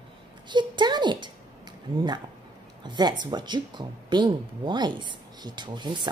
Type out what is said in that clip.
He'd done it. Now, that's what you call being wise, he told himself.